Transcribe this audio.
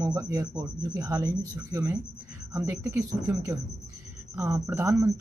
Moga airport जो कि हाल ही में सुर्खियों में। हम देखते हैं कि सुर्खियों में क्यों है। प्रधानमंत्री।